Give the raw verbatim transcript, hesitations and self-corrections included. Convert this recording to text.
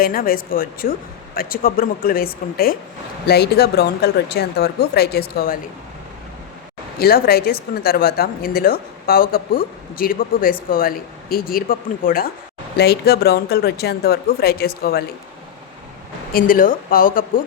అయినా వేసుకోవచ్చు. పచ్చి కొబ్బరి ముక్కలు వేసుకుంటే లైట్గా బ్రౌన్ కలర్ వచ్చేంత వరకు ఫ్రై చేసుకోవాలి. ఇలా ఫ్రై చేసుకున్న తర్వాత ఇందులో పావు కప్పు జీడిపప్పు వేసుకోవాలి. ఈ జీడిపప్పును కూడా లైట్గా బ్రౌన్ కలర్ వచ్చేంత వరకు ఫ్రై చేసుకోవాలి. ఇందులో పావు కప్పు.